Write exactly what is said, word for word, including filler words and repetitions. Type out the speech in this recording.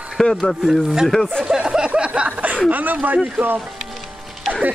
Это пиздец. А ну, bunny hop.